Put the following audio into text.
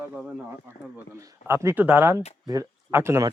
আপনি একটু দাঁড়ান, আটটু নামান।